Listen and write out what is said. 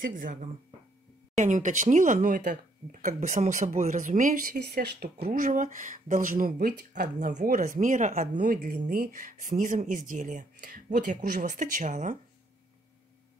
Зигзагом. Я не уточнила, но это как бы само собой разумеющееся, что кружево должно быть одного размера, одной длины с низом изделия. Вот я кружево стачала.